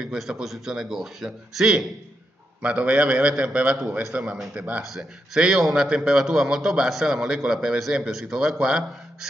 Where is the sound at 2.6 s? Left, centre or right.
Centre.